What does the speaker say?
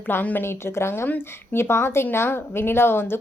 Plan பண்ணிகிட்டு இருக்கிறாங்க. இங்கே பார்த்தீங்கன்னா வெண்ணிலாவை வந்து.